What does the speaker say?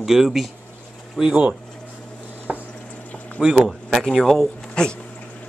Gooby. Where you going? Where you going? Back in your hole? Hey!